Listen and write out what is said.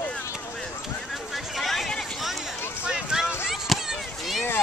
Yeah.